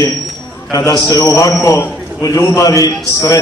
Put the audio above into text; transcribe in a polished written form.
Kada se ovako u ljubavi sretnu.